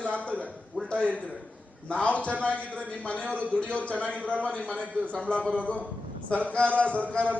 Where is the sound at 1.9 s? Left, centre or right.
Left.